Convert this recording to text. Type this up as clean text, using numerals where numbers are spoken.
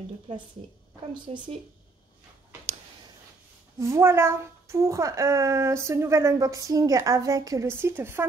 De placer comme ceci. Voilà pour ce nouvel unboxing avec le site.